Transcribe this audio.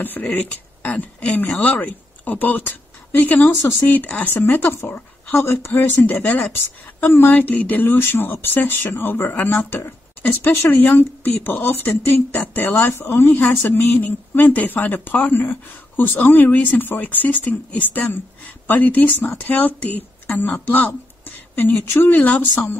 And Frederick and Amy and Laurie, or both. We can also see it as a metaphor how a person develops a mildly delusional obsession over another. Especially young people often think that their life only has a meaning when they find a partner whose only reason for existing is them, but it is not healthy and not love. When you truly love someone,